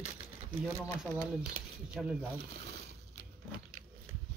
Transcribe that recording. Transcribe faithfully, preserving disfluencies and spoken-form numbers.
Y yo nomás a darle, echarle el agua.